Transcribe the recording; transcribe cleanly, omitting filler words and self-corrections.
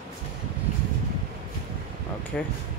Okay.